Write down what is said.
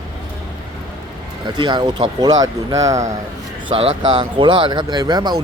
ที่งานโอท็อปโคราชอยู่หน้า ศาลากลางโคราชนะครับยังไงแวะมาอุด